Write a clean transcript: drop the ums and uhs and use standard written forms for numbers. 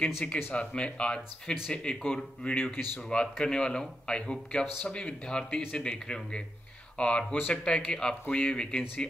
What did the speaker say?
Vacancy के साथ मैं आज फिर से एक और वीडियो की शुरुआत करने वाला हूं। I hope कि आप सभी विद्यार्थी इसे देख रहे होंगे और हो सकता है कि आपको ये वैकेंसी